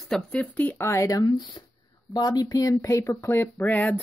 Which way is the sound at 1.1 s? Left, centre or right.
Left.